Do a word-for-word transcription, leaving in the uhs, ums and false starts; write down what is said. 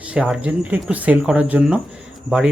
সে urgently একটু sell করার জন্য বাড়ির।